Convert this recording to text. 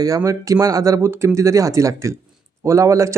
यामुळे किमान आधारभूत किमती तरी हाती लागतील. ओलावा लक्षात.